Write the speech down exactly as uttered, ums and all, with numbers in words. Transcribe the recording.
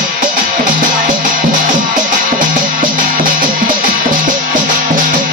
(no speech)